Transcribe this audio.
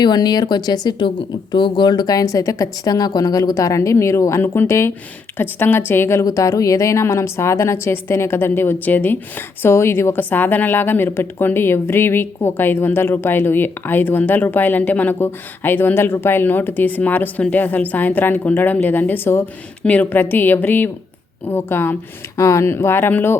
1 ఇయర్కి వచ్చేసి two gold coins అయితే ఖచ్చితంగా కొనగలుగుతారండి. మీరు అనుకుంటే ఖచ్చితంగా చేయగలుగుతారు. ఏదైనా మనం సాధన చేస్తేనే కదండి వచ్చేది. సో ఇది ఒక సాధనలాగా మీరు పెట్టుకోండి. ఎవ్రీ వీక్ ఒక 500 రూపాయలు, 500 రూపాయలు అంటే మనకు 500 రూపాయల నోటు తీసి మారుస్తుంటే అసలు సాయంత్రానికి ఉండడం లేదండి. సో మీరు ప్రతి ఎవ్రీ ఒక వారంలో.